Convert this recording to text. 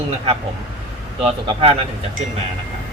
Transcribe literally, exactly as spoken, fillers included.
นะครับผม ตัวสุขภาพนั้นถึงจะขึ้นมานะครับ